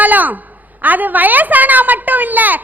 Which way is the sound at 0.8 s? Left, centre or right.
Right.